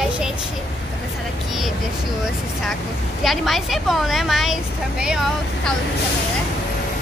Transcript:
A gente tá pensando aqui, deixou esse saco. De animais é bom, né? Mas também, ó, o que tá longe também, né?